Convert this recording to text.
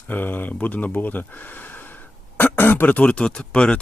Буде набувати, перетворювати.